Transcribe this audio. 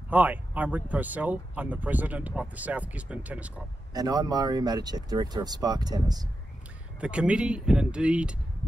Hi, I'm Rick Purcell. I'm the president of the South Gisborne Tennis Club. And I'm Mario Matichek, director of Spark Tennis. The committee, and indeed